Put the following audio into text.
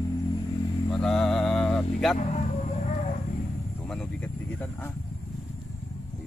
Para bigat. Tumano bigat-bigatan ah.